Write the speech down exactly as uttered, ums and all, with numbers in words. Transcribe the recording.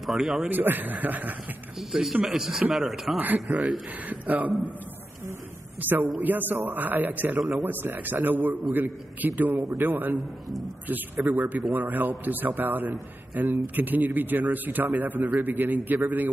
Party already? So, it's, just a, it's just a matter of time. Right. Um, so, yeah, so I actually, I don't know what's next. I know we're, we're gonna keep doing what we're doing, just everywhere people want our help, just help out and, and continue to be generous. You taught me that from the very beginning. Give everything